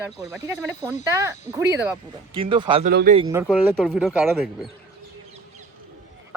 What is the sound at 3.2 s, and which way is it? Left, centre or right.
Speech, centre.